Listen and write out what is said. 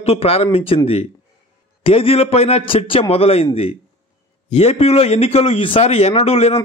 ప్రారంభించింది. తేదీలపైన చర్చ మొదలైంది. ఏపీలో ఎన్నికలు ఈసారి ఎన్నడూ లేనంత.